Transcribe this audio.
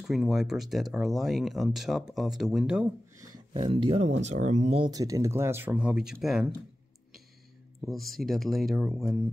Screen wipers that are lying on top of the window, and the other ones are molded in the glass from Hobby Japan. We'll see that later when